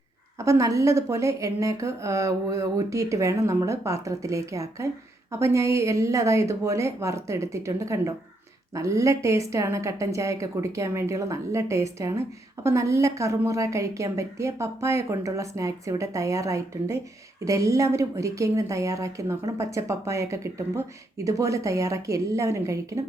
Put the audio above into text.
അപ്പം നല്ലതുപോലെ എണ്ണയൊക്കെ ഊറ്റിയിട്ട് വേണം നമ്മൾ പാത്രത്തിലേക്ക് ആക്കാൻ. അപ്പം ഞാൻ ഈ എല്ലാം ഇതുപോലെ വറുത്തെടുത്തിട്ടുണ്ട്. കണ്ടോ, നല്ല ടേസ്റ്റാണ്. കട്ടൻ ചായയൊക്കെ കുടിക്കാൻ വേണ്ടിയുള്ള നല്ല ടേസ്റ്റാണ്. അപ്പോൾ നല്ല കറുമുറ കഴിക്കാൻ പറ്റിയ പപ്പായ കൊണ്ടുള്ള സ്നാക്സ് ഇവിടെ തയ്യാറായിട്ടുണ്ട്. ഇതെല്ലാവരും ഒരിക്കലെങ്കിലും തയ്യാറാക്കി നോക്കണം. പച്ച പപ്പായൊക്കെ കിട്ടുമ്പോൾ ഇതുപോലെ തയ്യാറാക്കി എല്ലാവരും കഴിക്കണം.